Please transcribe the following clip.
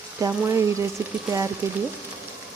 त्यामुळे ही रेसिपी तयार केली आहे.